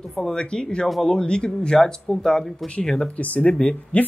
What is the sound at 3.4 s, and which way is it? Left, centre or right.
Speech, left.